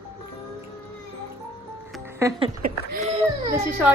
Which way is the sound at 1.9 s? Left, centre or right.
Centre.